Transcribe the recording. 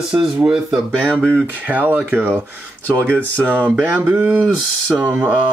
This is with the bamboo calico. So I'll get some bamboos, some